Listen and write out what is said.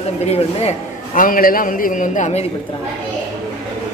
பெரியவள்னு அவங்களெல்லாம் வந்து இவங்க வந்து அமைதிப்படுத்துகிறாங்க.